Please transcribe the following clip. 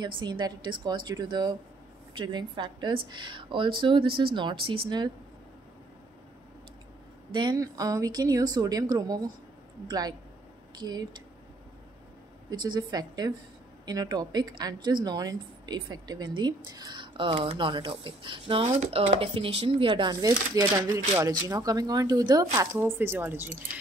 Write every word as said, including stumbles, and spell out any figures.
Have seen that it is caused due to the triggering factors. Also, this is not seasonal. Then uh, we can use sodium cromoglycate, which is effective in atopic and it is non-effective in the uh, non-atopic. Now, uh, definition we are done with. We are done with etiology. Now coming on to the pathophysiology.